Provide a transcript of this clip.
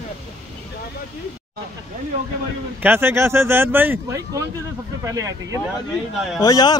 कैसे कैसे जैद भाई? भाई कौन से सबसे पहले आए थे ये? ओ यार।